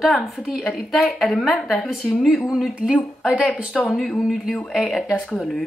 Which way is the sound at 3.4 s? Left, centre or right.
Left.